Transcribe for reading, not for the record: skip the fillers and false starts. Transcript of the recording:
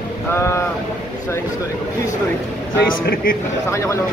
Sa history ko. History. Sa history. Sa kanya ko lang.